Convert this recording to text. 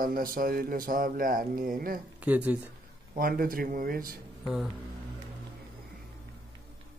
भन्दा सजिलो सबले हान्ने होइन। के चिज? 1 2 3 movies.